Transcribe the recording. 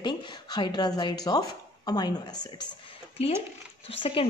Hydrazides of amino acids. Clear? So second